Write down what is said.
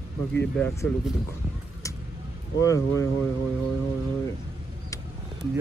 बाकी ये बैक से लुक देखो, ओए होए होए होए होए होए होए।